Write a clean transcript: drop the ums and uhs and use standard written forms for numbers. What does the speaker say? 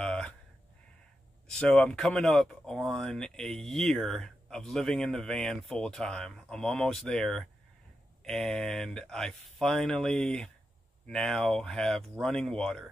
So I'm coming up on a year of living in the van full time. I'm almost there, and I finally now have running water.